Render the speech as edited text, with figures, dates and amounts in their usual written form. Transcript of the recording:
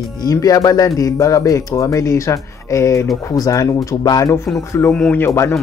Impi yabalandeli bakabeGcokama Elisha noKhuzani, ukuthi ubani ofuna ukuhlula omunye, ubani.